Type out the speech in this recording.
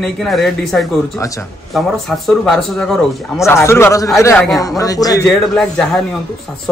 ନେଇକିନା rate decide କରୁଛି। ତମର 700ରୁ 1200 ଯାକ ରହୁଛି ଆମର। 700ରୁ 1200 ଭିତରେ। ଆଜ୍ଞା, ଆମର ପୁରା ଜେଡ୍ ବ୍ଲାକ୍ ଯାହା ନିଅନ୍ତୁ 700।